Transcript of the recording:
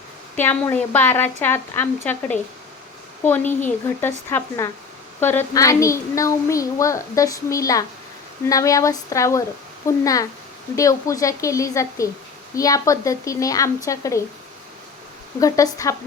त्यामुळे 12च्या आत आमच्याकडे कोणीही घटस्थापना करत नाही. आणि नवमी व दशमीला नव्या वस्त्रावर पुन्हा देवपूजा केली जाते. या पद्धतीने आमच्याकडे घटस्थापना.